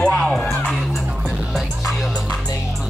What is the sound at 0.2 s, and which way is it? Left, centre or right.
Music, centre.